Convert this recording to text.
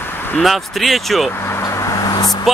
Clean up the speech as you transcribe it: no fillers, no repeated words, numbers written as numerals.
На встречу с